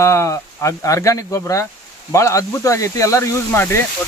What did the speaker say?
Organic ಗೊಬ್ಬರ ಭಾಳ ಅದ್ಭುತವಾಗೈತಿ, ಎಲ್ಲರೂ ಯೂಸ್ ಮಾಡ್ರಿ.